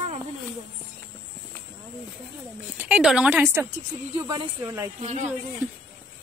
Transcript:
ओइ दलङाव थांसैथ'। थिगसे video बानायसिगोन like video.